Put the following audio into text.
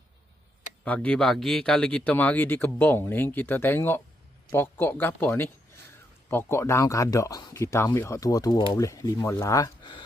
Pagi-pagi kalu kito mari di kebong ni, kito tengok pokok gapo ni? Pokok daun kadok. Kito ambik hok tuo-tuo buleh, limo lah.